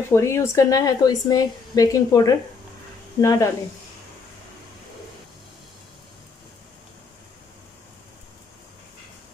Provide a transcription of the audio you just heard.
फौरी यूज़ करना है तो इसमें बेकिंग पाउडर ना डालें।